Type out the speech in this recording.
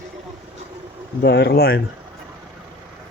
Да, R-Line.